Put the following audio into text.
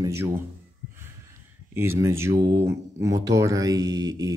između motora i